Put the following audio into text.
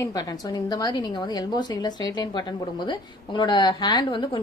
Pattern. So இந்த மாதிரி நீங்கள் வந்து எல்போ ஸ்லீவ்ல straight line pattern போடும்போது உங்களோட ஹேண்ட் வந்து கொஞ்சம்.